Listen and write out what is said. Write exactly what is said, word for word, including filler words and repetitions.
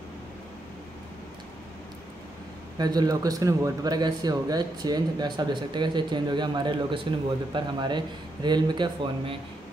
Guys जो lock screen wallpaper है guys ये हो गया चेंज। गाइस आप देख सकते हैं कैसे चेंज हो गया हमारे lock screen wallpaper हमारे रियलमी के फ़ोन में।